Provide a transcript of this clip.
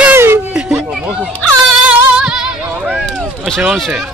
11, 11.